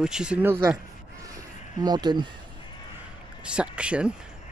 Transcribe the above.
Which is another modern section.